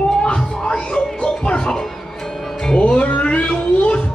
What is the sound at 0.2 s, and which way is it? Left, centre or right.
Music, left.